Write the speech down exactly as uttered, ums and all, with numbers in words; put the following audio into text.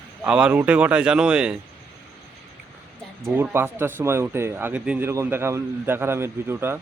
আবার উঠে কটায় জানো এ? ভোর পাঁচটার সময় উঠে। আগের দিন যেরকম দেখা দেখালাম এর ভিডিওটা।